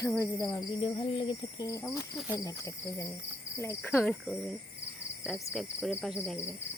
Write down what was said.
সবাই যদি আমার ভিডিও ভালো লেগে থাকে অবশ্যই একটা জানি লাইক কমেন্ট করবেন, সাবস্ক্রাইব করে পাশে থাকবেন।